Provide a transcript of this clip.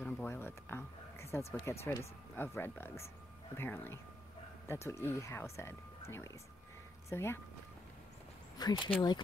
Gonna boil it though, because that's what gets rid of red bugs, apparently. That's what Ehow said. Anyways, so yeah. Pretty sure like